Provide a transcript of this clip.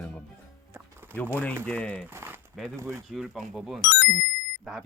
겁니다. 요번에 이제 매듭을 지을 방법은.